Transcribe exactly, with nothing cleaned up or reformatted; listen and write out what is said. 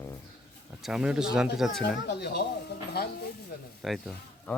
আচ্ছা, আমি ওটা জানতে চাচ্ছি না, তাই তো।